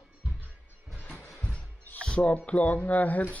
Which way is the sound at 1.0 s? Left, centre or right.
Left.